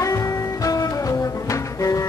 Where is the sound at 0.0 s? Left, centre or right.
Left.